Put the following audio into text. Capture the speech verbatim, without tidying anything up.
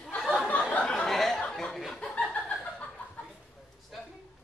Stephanie?